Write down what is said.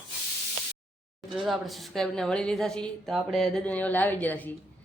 મિત્રો, તો આપણે સબસ્ક્રાઈબને મળી લીધા છીએ, તો આપણે દાદાની ઓલે આવી ગયા છીએ.